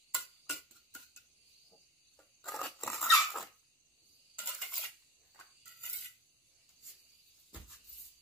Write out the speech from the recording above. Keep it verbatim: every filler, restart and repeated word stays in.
(no speech)